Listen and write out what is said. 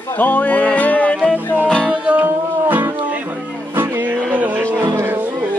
To je neka.